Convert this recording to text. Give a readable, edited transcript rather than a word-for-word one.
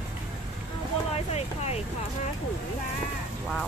เอาบัวลอยใส่ไข่ค่ะ5 ถุง ว้าว